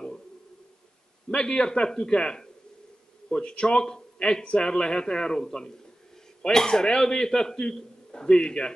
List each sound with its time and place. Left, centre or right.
1.3 s speech: left